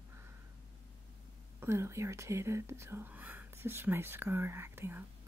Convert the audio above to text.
A little irritated, so it's just my scar acting up.